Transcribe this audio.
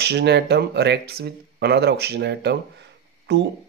Oxygen atom reacts with another oxygen atom to.